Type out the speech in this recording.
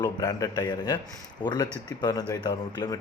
Branded டயருங்க. 1,15,600 kilometre.